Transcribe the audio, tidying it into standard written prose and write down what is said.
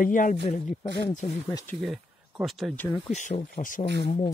Gli alberi, a differenza di questi che costeggiano qui sopra, sono